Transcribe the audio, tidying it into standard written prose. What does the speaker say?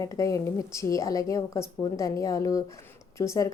ఎండుమిర్చి, అలాగే ఒక స్పూన్ ధనియాలు. చూసారు.